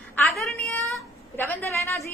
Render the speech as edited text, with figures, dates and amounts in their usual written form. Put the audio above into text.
आदरणीय रविंद्र रैना जी।